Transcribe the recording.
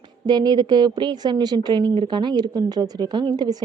தென் இதுக்கு pre examination training இருக்கானா இருக்குன்றது சொல்லியிருக்காங்க. இந்த.